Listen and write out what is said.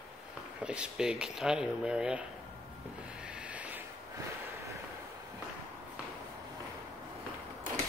Nice big dining room area.